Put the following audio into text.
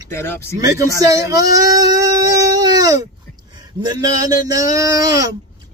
That up. See make them say, na na na na.